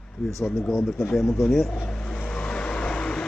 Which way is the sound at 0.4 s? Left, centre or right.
Centre.